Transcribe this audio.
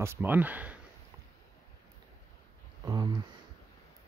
Erstmal an.